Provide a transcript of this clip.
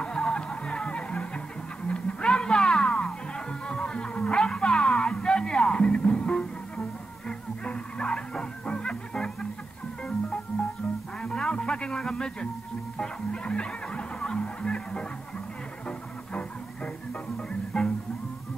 Rumba! Rumba! I tell ya! I am now trekking like a midget.